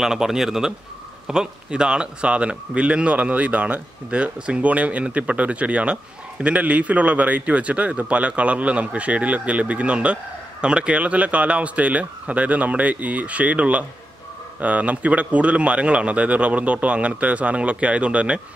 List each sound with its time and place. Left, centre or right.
0.0 s a man's voice: centre